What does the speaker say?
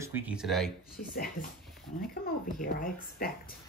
Squeaky today. She says, when I come over here, I expect.